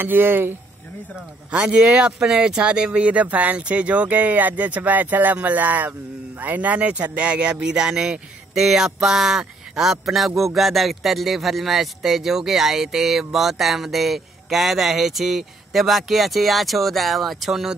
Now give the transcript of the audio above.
ہاں جی، ایہہ اپنے سارے ویر فین سی جو کہ اج سپیشل ایہناں نے سدیا گیا ویراں نے، تے آپاں اپنا گوگا ڈاکٹر دی فرمائش تے جو کہ آئے تے بہت ٹائم دے کہہ رہے سی، تے باقی اسیں آ شو دا تہانوں۔